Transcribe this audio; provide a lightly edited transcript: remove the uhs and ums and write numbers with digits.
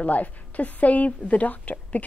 Life to save the doctor.